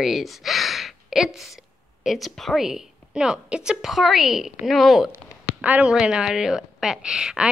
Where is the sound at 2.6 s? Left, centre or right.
Centre.